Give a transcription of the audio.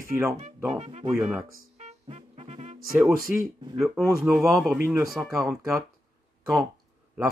Défilant dans Oyonnax. C'est aussi le 11 novembre 1944 quand la